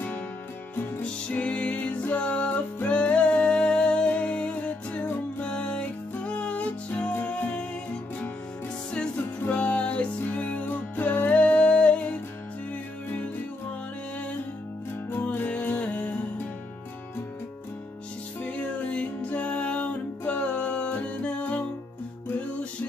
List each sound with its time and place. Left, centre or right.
1.0 s music: centre
9.1 s music: left
15.0 s music: left
18.4 s music: left